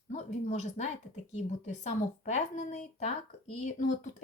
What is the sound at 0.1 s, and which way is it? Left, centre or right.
Speech, left.